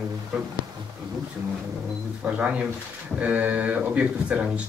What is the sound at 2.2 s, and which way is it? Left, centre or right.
Speech, centre.